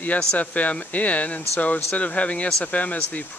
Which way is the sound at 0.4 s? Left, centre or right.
Left.